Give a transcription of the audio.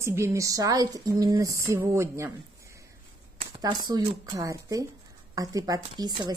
Тебе мешает именно сегодня? Тасую карты, а ты подписывайся.